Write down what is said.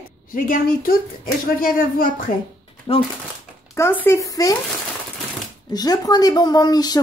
Je les garnis toutes et je reviens vers vous après. Donc, quand c'est fait, je prends des bonbons mi.